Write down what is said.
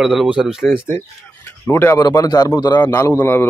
ధరలు ఒకసారి విశ్లేషిస్తే 150 రూపాయల నుంచి ఆరంభ ధర 440.